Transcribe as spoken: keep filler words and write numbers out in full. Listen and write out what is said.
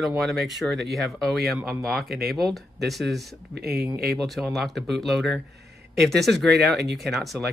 Gonna wanna make sure that you have O E M unlock enabled. This is being able to unlock the bootloader. If this is grayed out and you cannot select